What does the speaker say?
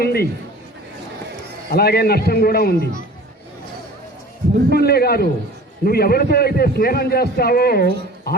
ఉంది, అలాగే నష్టం కూడా ఉంది. సెల్ ఫోన్లే కాదు, నువ్వు ఎవరితో అయితే స్నేహం చేస్తావో.